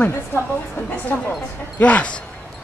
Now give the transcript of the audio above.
This tumbles and this tumbles. Yes.